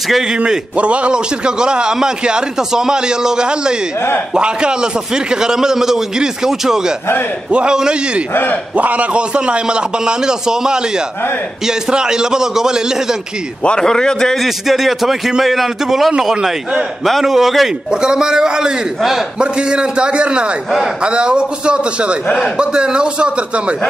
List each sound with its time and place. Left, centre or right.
0.7 s a man's voice: right
8.7 s a man's voice: right; by 12.8 s centre
13.7 s a man's voice: centre
14.3 s a man's voice: centre
18.0 s a man's voice: centre